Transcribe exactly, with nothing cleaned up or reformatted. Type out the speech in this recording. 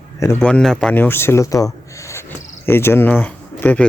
এটা বন্যা পানি উঠছিল তো, এই জন্য পেঁপে।